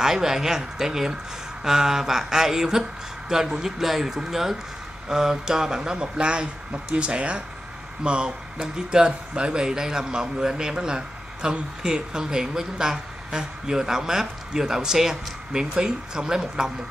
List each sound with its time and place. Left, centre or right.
0.0 s a man's voice: centre